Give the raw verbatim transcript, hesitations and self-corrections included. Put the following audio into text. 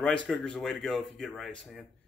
Rice cooker's the way to go if you get rice, man.